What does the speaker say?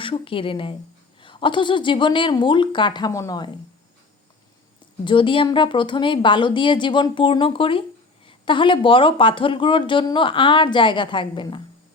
কেড়ে নেয়, অথচ জীবনের মূল কাঠামো নয়। যদি আমরা প্রথমেই বালু দিয়ে জীবন পূর্ণ করি, তাহলে বড় পাথরগুলোর জন্য আর জায়গা থাকবে না।